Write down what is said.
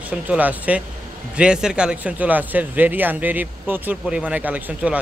চলে আসছে, ড্রেসের কালেকশন চলে আসছে, রেডি আনরেডি প্রচুর পরিমাণে কালেকশন চলে।